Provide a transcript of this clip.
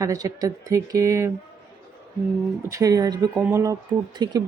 4:30 থেকে ছেড়ে আসবে কমলাপুর থেকে।